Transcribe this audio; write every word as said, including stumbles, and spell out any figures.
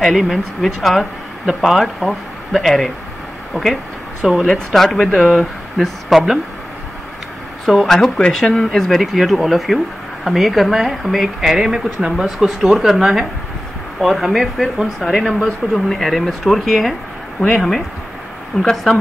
Elements which are the part of the array. Okay, so let's start with uh, this problem. So I hope question is very clear to all of you. हमें ये करना है, हमें एक array में कुछ numbers को store करना है और हमें फिर उन सारे नंबर्स को जो हमने एरे में स्टोर किए हैं उन्हें हमें उनका सम।